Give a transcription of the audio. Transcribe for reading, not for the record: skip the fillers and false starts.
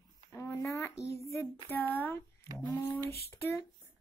Ona is the most.